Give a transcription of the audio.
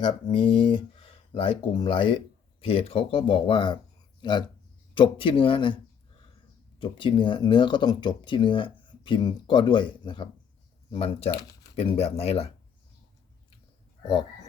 ครับมีหลายกลุ่มหลายเพจเขาก็บอกว่า จบที่เนื้อนะ จบที่เนื้อเนื้อก็ต้องจบที่เนื้อพิมพ์ก็ด้วยนะครับ มันจะเป็นแบบไหนล่ะ ออก